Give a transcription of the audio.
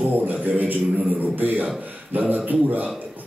Che regge l'Unione Europea, la natura.